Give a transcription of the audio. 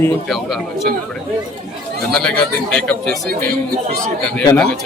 పూర్తి అవగాహన వచ్చింది. ఇప్పుడే ఎమ్మెల్యే గారు దీన్ని టేకప్ చేసి మేము చూసి దాన్ని ఏ విధంగా.